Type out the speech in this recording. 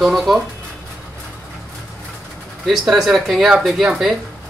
दोनों को इस तरह से रखेंगे। आप देखिए यहाँ पे।